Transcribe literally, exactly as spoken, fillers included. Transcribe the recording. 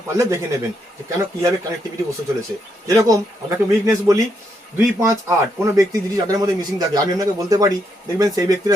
পারলে দেখে নেবেন যে কেন কীভাবে কানেক্টিভিটি বসে চলেছে। যেরকম আপনাকে উইকনেস বলি, দুই পাঁচ আট কোনো ব্যক্তি যদি চার্টের মধ্যে মিসিং থাকে, আমি আপনাকে বলতে পারি, দেখবেন সেই ব্যক্তিরা।